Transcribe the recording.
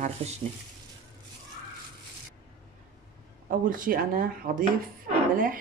على الخشنة. أول شي أنا حضيف ملح.